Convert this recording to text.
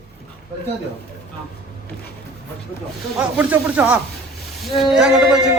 ആ, പിടിച്ചോ പിടിച്ചോ. ആ, അങ്ങോട്ട്.